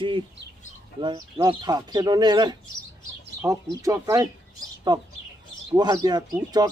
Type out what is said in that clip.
Los tham qhia rau nej na, qhov kuv tso qaib, kuv hais tias kuv tso.